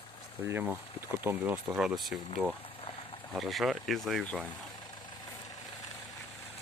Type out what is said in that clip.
Стаємо під кутом 90 градусів до гаража і заїжджаємо.